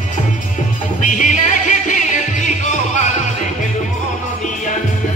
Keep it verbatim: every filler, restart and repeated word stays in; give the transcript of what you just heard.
ବିହିଲେ ଖିଠି ଏତି ଗୋପାଳରେ ହେଲୁ ମନନିଆ।